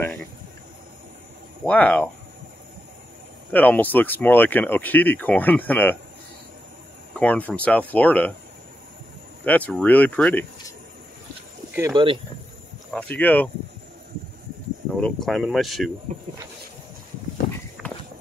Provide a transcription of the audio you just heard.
Thing. Wow. That almost looks more like an Okeetee corn than a corn from South Florida. That's really pretty. Okay, buddy. Off you go. No, don't climb in my shoe.